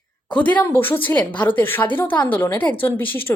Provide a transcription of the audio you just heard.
ক্ষুদিরাম বসু ছিলেন ভারতের স্বাধীনতা আন্দোলনের একজন বিশিষ্ট।